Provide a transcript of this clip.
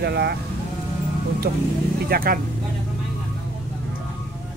Adalah untuk pijakan.